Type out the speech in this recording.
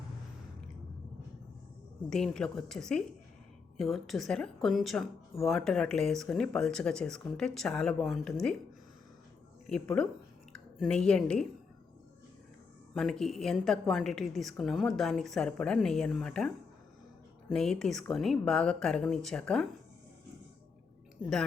దీంట్లోకి వచ్చేసి ఇగో చూసారా, కొంచెం వాటర్ అట్లా వేసుకొని పలుచగా చేసుకుంటే చాలా బాగుంటుంది. ఇప్పుడు నెయ్యి అండి, మనకి ఎంత క్వాంటిటీ తీసుకున్నామో దానికి సరిపడా నెయ్యి అనమాట. నెయ్యి తీసుకొని బాగా కరగనిచ్చాక.